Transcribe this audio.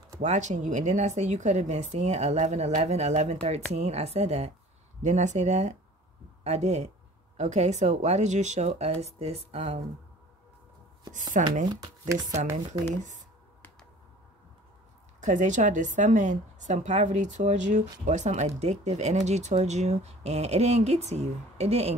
Watching you. And then I said you could have been seeing 11 11, 11 13. I said that. Didn't I say that? I did. Okay, so why did you show us this summon? This summon, please. Because they tried to summon some poverty towards you or some addictive energy towards you, and it didn't get to you. It didn't.